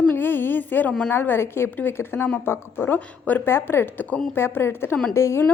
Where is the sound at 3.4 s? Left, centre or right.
Left.